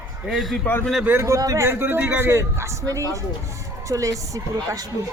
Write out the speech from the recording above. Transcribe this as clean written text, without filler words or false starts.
এই তুই পারবি না বের করতে, বের করে দিক আগে। কাশ্মীরি চলে এসেছি, পুরো কাশ্মীর।